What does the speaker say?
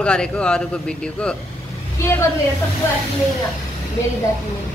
गरेको अरूको भिडियोको। के गर्नु हेर त बुवा मेरी जाति।